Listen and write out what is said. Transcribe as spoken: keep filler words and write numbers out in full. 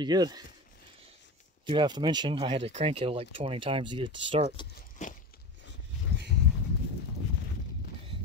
Good. Do have to mention I had to crank it like twenty times to get it to start.